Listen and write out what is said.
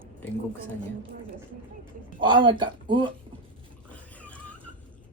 렌고쿠산이야? Oh my god.